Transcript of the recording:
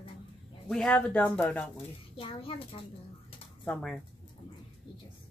We have a Dumbo, don't we? Yeah, we have a Dumbo. Somewhere. Somewhere. You just.